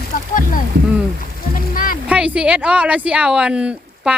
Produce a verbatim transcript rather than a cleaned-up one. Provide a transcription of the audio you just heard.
ปรากฏเลย อืม มันมัน ไผ่ซีเอสอ้อแล้วสิเอาอันปลา